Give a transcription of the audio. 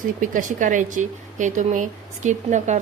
Recipe कशी करायची हे तुम्ही स्किप न करता.